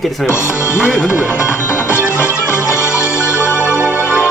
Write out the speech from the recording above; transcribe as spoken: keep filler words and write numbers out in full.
回で攻めます。うえー、何これ。